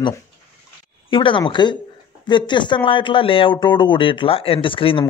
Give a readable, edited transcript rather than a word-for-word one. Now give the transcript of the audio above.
ഇവിടെ നമുക്ക് വ്യത്യസ്തങ്ങളായിട്ടുള്ള ലേഔട്ടോട് കൂടിയിട്ടുള്ള എൻഡ് സ്ക്രീൻ നമുക്ക്.